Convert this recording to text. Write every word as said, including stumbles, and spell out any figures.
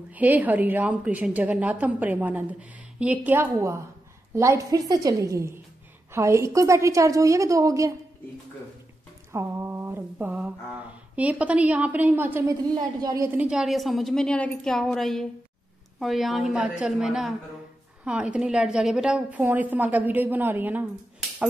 हे हरि राम कृष्ण जगन्नाथम प्रेमानंद, ये क्या हुआ? लाइट फिर से चली गई। हाय, एक ही बैटरी चार्ज हुई है कि दो हो गया? एक। और बा ये पता नहीं यहाँ पे ना हिमाचल में इतनी लाइट जा रही है, इतनी जा रही है, समझ में नहीं आ रहा कि क्या हो रहा है ये। और यहाँ हिमाचल में ना, हाँ, इतनी लाइट जा रही है। बेटा, फोन इस्तेमाल का वीडियो ही बना रही है ना। अब।